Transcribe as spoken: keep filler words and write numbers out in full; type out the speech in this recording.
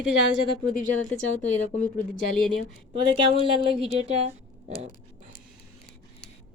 যারা যারা প্রদীপ জ্বালাতে চাও তো এরকমই প্রদীপ জ্বালিয়ে নিও। তোমাদের কেমন লাগলো ভিডিওটা?